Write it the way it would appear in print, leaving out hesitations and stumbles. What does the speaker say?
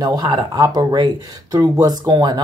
Know how to operate through what's going